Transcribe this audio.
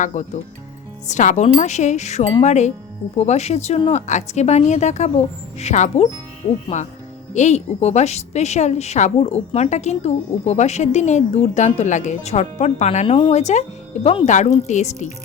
স্বাগত। শ্রাবণ মাসে সোমবারে উপবাসের জন্য আজকে বানিয়ে দেখাবো সাবুর উপমা। এই উপবাস স্পেশাল সাবুর উপমাটা কিন্তু উপবাসের দিনে দুর্দান্ত লাগে, ঝটপট বানানো হয়ে যায় এবং দারুণ টেস্টি।